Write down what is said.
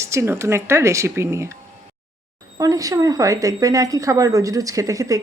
এসেছি নতুন একটা রেসিপি নিয়ে। অনেক সময় হয় দেখবেন একই খাবার রোজ রোজ খেতে খেতে।